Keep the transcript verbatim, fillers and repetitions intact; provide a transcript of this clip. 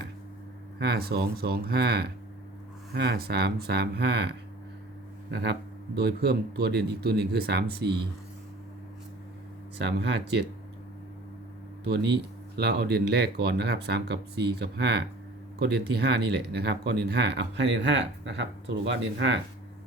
ห้า สอง สอง ห้า ห้า สาม สาม ห้า นะครับ โดยเพิ่มตัวเด่นอีกตัวหนึ่งคือ สาม สี่ สาม ห้า เจ็ด ตัวนี้เราเอาเด่นแรกก่อนนะครับ สาม กับ สี่ กับ ห้า ก็เด่นที่ ห้า นี่แหละนะครับ ก็เน้นห้าเอาให้เน้นห้านะครับสรุปว่าเน้นห้า